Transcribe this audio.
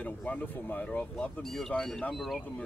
Been a wonderful motor. I've loved them. You've owned a number of them.